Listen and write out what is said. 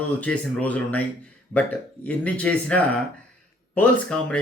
చేసిన రోజులు ఉన్నాయి. బట్ ఎన్ని చేసినా పర్ల్స్ కాంబినేషన్.